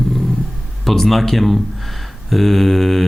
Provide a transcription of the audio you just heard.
Pod znakiem.